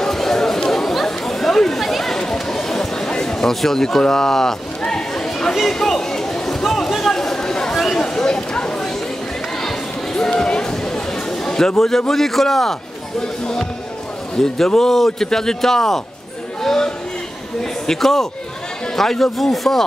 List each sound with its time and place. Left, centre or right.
0.0 s chatter: centre
2.3 s a sound: centre
12.1 s speech: centre
14.4 s speech: centre
16.6 s a sound: centre
17.6 s speech: centre